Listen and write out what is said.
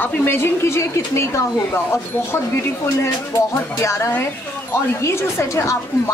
आप इमेजिन कीजिए कितने का होगा। और बहुत ब्यूटीफुल है, बहुत प्यारा है। और ये जो सेट है आपको।